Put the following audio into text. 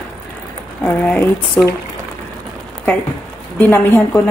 Alright, so kay dinamihan ko na.